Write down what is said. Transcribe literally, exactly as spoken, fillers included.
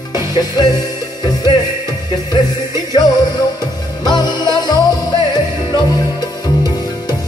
Che stress, che stress, che stress di giorno, ma la notte no.